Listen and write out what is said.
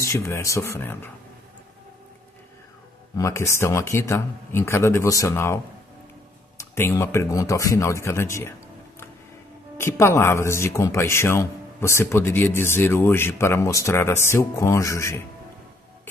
Estiver sofrendo. Uma questão aqui, tá? Em cada devocional tem uma pergunta ao final de cada dia. Que palavras de compaixão você poderia dizer hoje para mostrar a seu cônjuge?